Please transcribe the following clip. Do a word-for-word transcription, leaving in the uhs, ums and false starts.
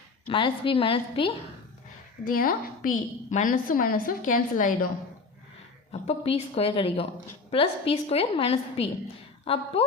Minus B minus B பார்த்தீங்கன்னா B மைனஸும் மைனஸும் கேன்சல் ஆகிடும். அப்போ பி ஸ்கொயர் கிடைக்கும். Plus p square minus p. அப்போது.